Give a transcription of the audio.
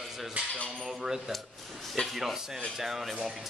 There's a film over it that if you don't sand it down, it won't be